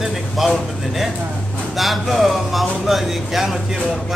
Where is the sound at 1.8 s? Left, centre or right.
Centre.